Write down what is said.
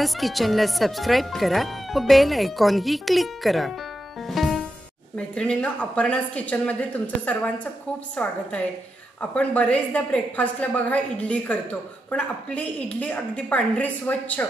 किचनला subscribe करा व bell आयकॉनही click करा. मैत्रिणींनो, अपर्णास किचनमध्ये तुमचं सर्वांचं खूप स्वागत आहे. आपण बरेचदा ब्रेकफास्टला बघा इडली करतो, पण आपली इडली अगदी पांढरी स्वच्छ.